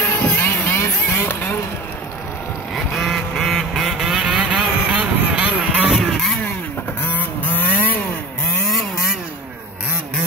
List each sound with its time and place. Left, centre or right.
0.0 s vehicle: left
2.7 s vehicle: centre
4.8 s vehicle: centre
6.1 s vehicle: centre
7.0 s vehicle: left